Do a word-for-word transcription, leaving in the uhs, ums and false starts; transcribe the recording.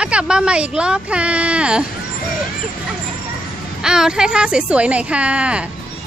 กลับมาใหม่อีกรอบค่ะ อ้าวท่าท่าสวยๆหน่อยค่ะ